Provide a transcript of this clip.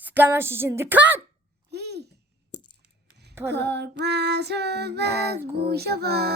İstiklal Marşı için dikkat! Pardon. Korkmaz sönmez bu şafak.